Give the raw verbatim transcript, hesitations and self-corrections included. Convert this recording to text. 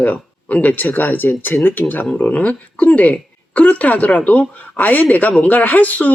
근데 제가 이제 제 느낌상으로는, 근데 그렇다 하더라도 아예 내가 뭔가를 할 수